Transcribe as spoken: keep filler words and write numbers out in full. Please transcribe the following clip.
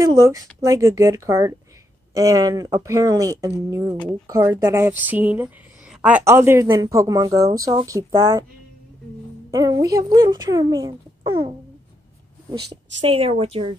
It looks like a good card, and apparently a new card that I have seen, I other than Pokemon Go, so I'll keep that. And we have little Charmander. Oh, just stay there with your.